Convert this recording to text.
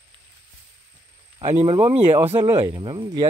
อันนี้มันบ่มีเอาซะเลยเนี่ย มันเหลือ